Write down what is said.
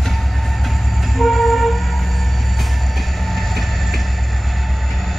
(no speech)